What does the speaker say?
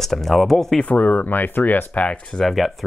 Now they'll both be for my 3S packs because I've got